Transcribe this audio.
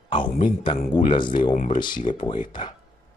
Aumentan gulas de hombres y de poeta.